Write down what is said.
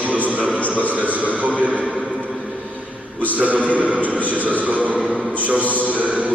Do spraw duszpasterstwa kobiet. Ustanowiłem oczywiście za zgodą siostrę.